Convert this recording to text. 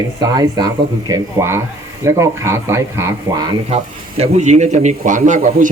นซ้ายสามก็คือแขนขวา แล้วก็ขาซ้ายขาขวานะครับ แต่ผู้หญิงเนี่ยจะมีขวานมากกว่าผู้ชาย